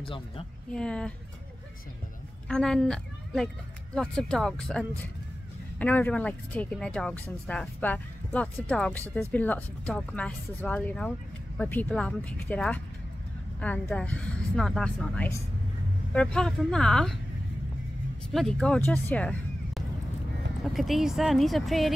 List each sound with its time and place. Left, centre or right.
0.0 s speech: left
0.7 s speech: centre
2.4 s a woman's voice: centre
18.3 s speech: centre